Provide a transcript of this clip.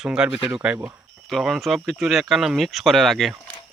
চুঙ্গার ভিতরে ঢুকাইব। তখন সব কিছুর এখানে মিক্স করার আগে।